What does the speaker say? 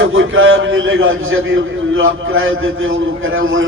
कोई किराया भी नहीं लेगा, जैसे अभी जो आप किराया देते हैं उनको किराया उन्होंने।